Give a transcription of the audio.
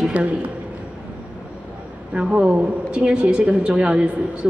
分离。然后今天其实是一个很重要的日子，是。